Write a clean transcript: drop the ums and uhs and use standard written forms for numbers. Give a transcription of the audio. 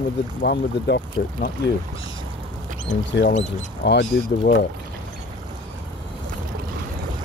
One with the doctorate, not you, in theology. I did the work.